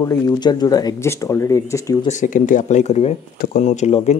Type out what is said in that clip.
ଗୋଟେ ୟୁଜର୍ ଯେଉଁଟା already exist user, ସେ କେମିତି ଆପ୍ଲାଏ କରିବେ? ତ କ'ଣ ହେଉଛି ଲଗ୍ଇନ୍।